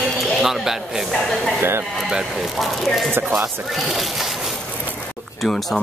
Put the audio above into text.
Not a bad pig. Damn. Not a bad pig. It's a classic. Doing some.